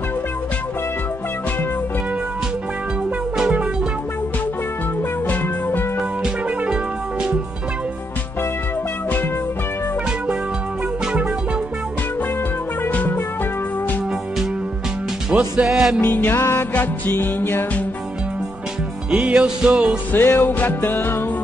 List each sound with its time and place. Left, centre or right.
3.3 s music: centre
5.3 s music: left
6.2 s music: centre
12.8 s music: left
15.2 s music: centre
16.0 s music: centre
16.3 s music: left
16.7 s music: left
19.1 s music: centre
20.2 s music: left